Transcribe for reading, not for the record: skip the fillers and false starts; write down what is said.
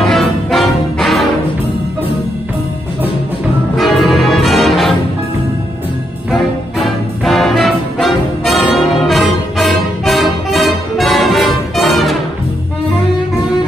(no speech)